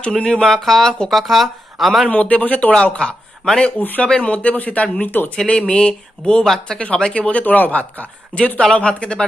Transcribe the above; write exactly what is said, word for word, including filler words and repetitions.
চুনুনির মা খা, খোকা খা, আমার মধ্যে বসে তোরাও খা। মানে উৎসবের মধ্যে বসে তার মৃত ছেলে মেয়ে বউ বাচ্চাকে সবাইকে বলছে তোরাও ভাত খা, যেহেতু তারাও ভাত খেতে পারে।